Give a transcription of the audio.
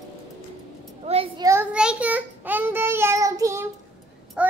Was your Baker and the yellow team?